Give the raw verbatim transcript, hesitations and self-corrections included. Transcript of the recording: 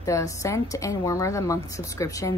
The Scent and Warmer of the Month subscription.